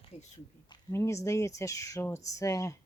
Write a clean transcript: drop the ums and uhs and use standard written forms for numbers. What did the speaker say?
Такий собі. Мені здається, що це.